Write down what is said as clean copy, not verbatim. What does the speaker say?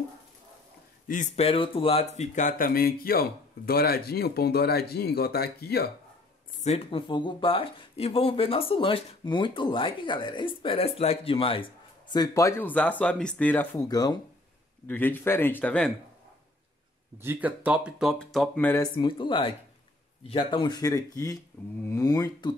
E espere o outro lado ficar também aqui, ó, douradinho, o pão douradinho, igual tá aqui, ó. Sempre com fogo baixo. E vamos ver nosso lanche. Muito like, galera. Esse merece like demais. Você pode usar sua misteira a fogão de um jeito diferente, tá vendo? Dica top, top, top. Merece muito like. Já tá um cheiro aqui muito